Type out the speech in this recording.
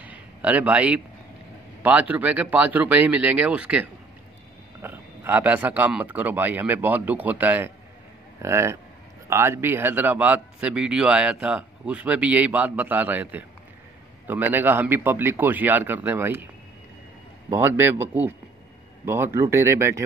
अरे भाई, 5 रुपए के 5 रुपए ही मिलेंगे उसके। आप ऐसा काम मत करो भाई, हमें बहुत दुख होता है। आज भी हैदराबाद से वीडियो आया था, उसमें भी यही बात बता रहे थे। तो मैंने कहा हम भी पब्लिक को होशियार करते हैं भाई, बहुत बेवकूफ़, बहुत लुटेरे बैठे।